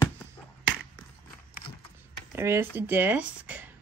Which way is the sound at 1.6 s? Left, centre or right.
Left.